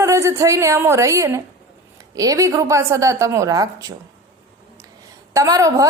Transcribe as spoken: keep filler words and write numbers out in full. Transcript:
રજ થઈને અમો રહીએ ને એવી કૃપા સદા તમો રાખજો. તમારો.